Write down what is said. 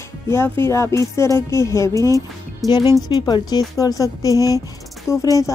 या फिर आप इस तरह के हैवी इयररिंग्स भी परचेज़ कर सकते हैं। तो फ्रेंड्स,